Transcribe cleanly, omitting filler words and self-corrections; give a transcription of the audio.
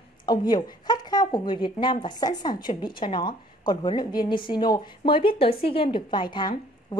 Ông hiểu khát khao của người Việt Nam và sẵn sàng chuẩn bị cho nó. Còn huấn luyện viên Nishino mới biết tới SEA Games được vài tháng.